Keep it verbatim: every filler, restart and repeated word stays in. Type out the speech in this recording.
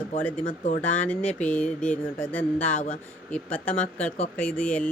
അതുപോലെ ഇതിന്മേൽ തൊടാൻ തന്നെ പേടിയായിരുന്നു കേട്ടോ, ഇതെന്താവുക. ഇപ്പോഴത്തെ മക്കൾക്കൊക്കെ ഇത്.